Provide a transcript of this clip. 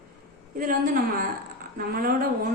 இதில் வந்து நம்மளோட ஓன்.